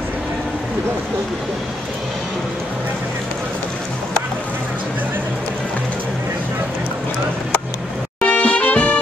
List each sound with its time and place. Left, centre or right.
8.2 s music: left